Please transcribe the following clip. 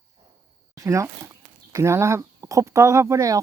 พี่น้อง กินแล้วครับ ครบเก่าครับ บ่ได้เอา